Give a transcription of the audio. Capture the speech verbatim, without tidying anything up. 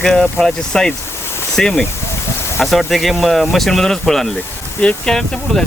फळाची size same आहे, असं वाटतं की म- मशीनमधूनच फळ आणले. एक कॅरेटच्या पुढे.